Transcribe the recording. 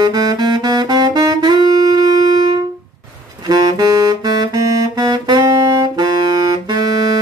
(no speech)